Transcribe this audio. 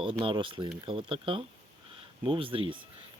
Одна рослинка отака, був зріз.